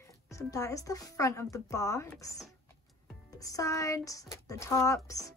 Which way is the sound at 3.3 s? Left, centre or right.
Left.